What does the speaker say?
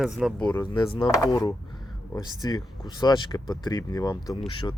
Не з набору. Ось ці кусачки потрібні вам, тому що.